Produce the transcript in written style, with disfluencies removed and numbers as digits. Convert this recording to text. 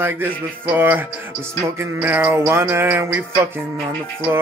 Like this before. We smoking marijuana and we fucking on the floor.